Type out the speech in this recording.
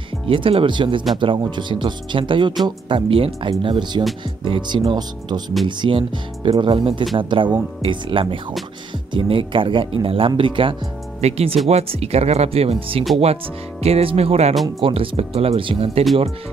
Y esta es la versión de Snapdragon 888. También hay una versión de Exynos 2100, pero realmente Snapdragon es la mejor. Tiene carga inalámbrica de 15 watts y carga rápida de 25 watts que desmejoraron con respecto a la versión anterior.